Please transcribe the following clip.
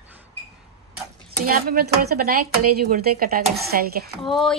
तो यहाँ पे मैं थोड़ा सा बनाया कलेजी गुर्दे कटाकट स्टाइल के। ओ।